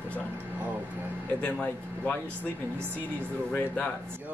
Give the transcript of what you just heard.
Or something. Oh, okay. And then like while you're sleeping, you see these little red dots.